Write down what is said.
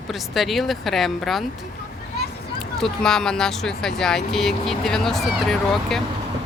Престарілих Рембрандт. Тут мама нашої хазяйки, якій 93 роки.